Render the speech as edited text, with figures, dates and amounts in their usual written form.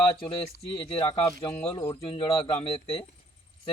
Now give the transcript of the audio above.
চলে এসেছি এই যে রাকাব জঙ্গল অর্জুনজোড়া গ্রামেতে।